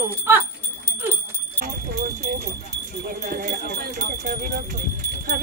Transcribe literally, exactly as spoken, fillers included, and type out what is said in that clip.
Ah.